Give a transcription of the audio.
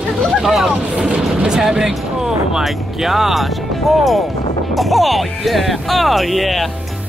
Uh-oh. It's happening. Oh my gosh. Oh, oh yeah. Oh yeah.